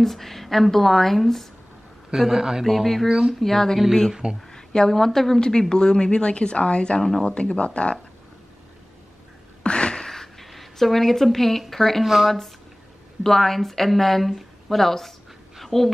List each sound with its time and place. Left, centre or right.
0.0 s a woman's voice: centre
2.1 s speech: centre
3.1 s speech: right
3.3 s a woman's voice: centre
4.5 s a sound: left
4.9 s a woman's voice: centre
5.4 s a woman's voice: left
7.0 s a woman's voice: centre
7.2 s a woman's voice: left
9.6 s a sound: left
10.0 s a sound: centre
10.5 s a woman's voice: centre
12.0 s speech: centre
13.2 s a woman's voice: centre